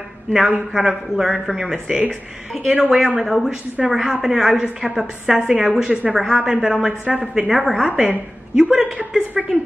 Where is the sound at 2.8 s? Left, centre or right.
Centre.